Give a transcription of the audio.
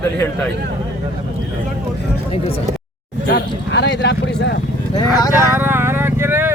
ಹೇಳ್ತಾ ಇದ್ದೀನಿ.